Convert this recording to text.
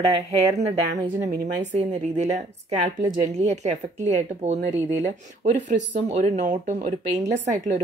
നമ്മുടെ ഹെയറിന്റെ ഡാമേജിനെ മിനിമൈസ് ചെയ്യുന്ന രീതിയിൽ, സ്കാൽപ്പിൽ ജെന്റ്ലി ആയിട്ട് എഫക്റ്റീവ്ലി ആയിട്ട് പോകുന്ന രീതിയിൽ ഒരു ഫ്രിസ്സും ഒരു നോട്ടും ഒരു പെയിൻലെസ് ആയിട്ടുള്ള ഒരു